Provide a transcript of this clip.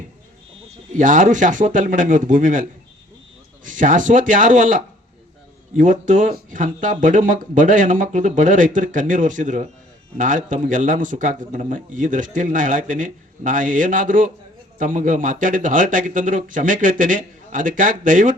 ಯಾರು ಶಾಶ್ವತ ಅಲ್ಲ ಮೇಡಮ್. ಇವತ್ತು ಭೂಮಿ ಮೇಲೆ ಶಾಶ್ವತ ಯಾರೂ ಅಲ್ಲ. ಇವತ್ತು ಅಂಥ ಬಡ ಹೆಣ್ಮಕ್ಳದ್ದು, ಬಡ ರೈತರು ಕಣ್ಣೀರು ಒರೆಸಿದ್ರು ನಾಳೆ ತಮಗೆಲ್ಲಾನು ಸುಖ ಆಗ್ತದೆ ಮೇಡಮ್. ಈ ದೃಷ್ಟಿಯಲ್ಲಿ ನಾ ಹೇಳಾಕ್ತೇನೆ. ನಾ ಏನಾದರೂ ತಮಗೆ ಮಾತಾಡಿದ್ದು ಹರ್ಟ್ ಆಗಿತ್ತಂದ್ರು ಕ್ಷಮೆ ಕೇಳ್ತೇನೆ. ಅದಕ್ಕಾಗಿ ದಯವಿಟ್ಟು.